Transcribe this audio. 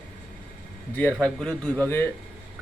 GR পাইপগুলো দুই ভাগে।